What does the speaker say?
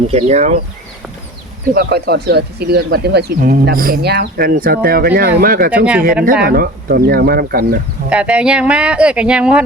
แขนยาว คือว่าคอยถอดเสื้อสีเหลืองบัดนี้ว่าสิดำแขนยาว อันสาวแตวก็ย่างมากก็ช่วงสิเห็นแท้บ่เนาะตอนย่างมานำกันน่ะ แต่ย่างมาเอ้ยก็ย่างมาฮอด